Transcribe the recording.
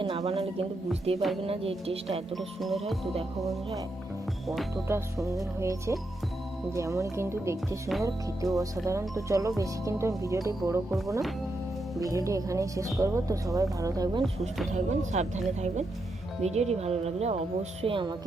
না বানালে কিন্তু বুঝতেই পারবে না যে এই টেস্টটা এতটা সুন্দর হয়। তো দেখো বন্ধুরা, কতটা সুন্দর হয়েছে, যেমন কিন্তু দেখতে সুন্দর, খেতেও অসাধারণ। তো চলো, বেশি কিন্তু আমি ভিডিওটি বড় করব না, ভিডিওটি এখানেই শেষ করব। তো সবাই ভালো থাকবেন, সুস্থ থাকবেন, সাবধানে থাকবেন। ভিডিওটি ভালো লাগলে অবশ্যই আমাকে।